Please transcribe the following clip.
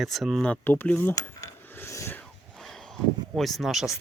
Це на топлівну. Ось наша.